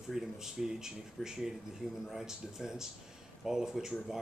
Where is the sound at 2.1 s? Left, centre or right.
Centre.